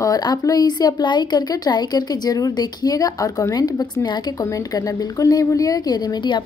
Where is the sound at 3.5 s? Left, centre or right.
Left.